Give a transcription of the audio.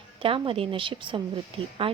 त्यामध्ये नशीब, समृद्धी आणि.